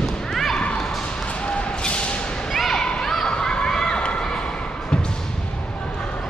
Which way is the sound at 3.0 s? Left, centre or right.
Centre.